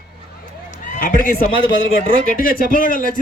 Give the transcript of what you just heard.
అప్పటికి సమాధి బదులు కొట్టరు. గట్టిగా చెప్పకూడదు.